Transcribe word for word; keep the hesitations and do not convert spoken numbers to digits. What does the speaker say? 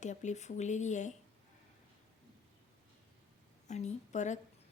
ती आपली फुगलेली आहे आणि परत.